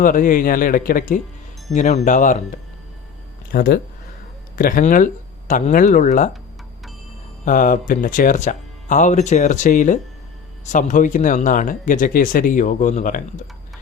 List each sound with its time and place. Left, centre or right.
0.0 s speech: left
7.4 s speech: left